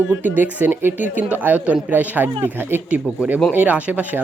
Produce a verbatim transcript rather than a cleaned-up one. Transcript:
পুকুরটি দেখছেন, এটির কিন্তু আয়তন প্রায় ষাট বিঘা একটি পুকুর এবং এর আশেপাশে।